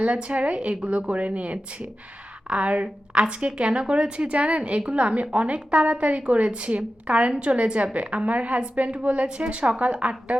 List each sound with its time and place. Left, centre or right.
0.0 s a woman's voice: right